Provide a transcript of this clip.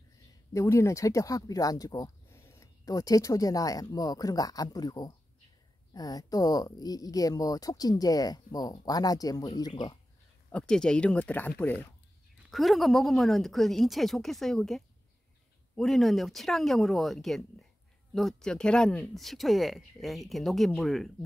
근데 우리는 절대 화학비료 안 주고 또 제초제나 뭐 그런 거 안 뿌리고 또 이게 뭐 촉진제, 뭐 완화제 뭐 이런 거, 억제제 이런 것들을 안 뿌려요. 그런 거 먹으면은 그 인체에 좋겠어요, 그게? 우리는 친환경으로 이렇게 계란 식초에 이렇게 녹인 물.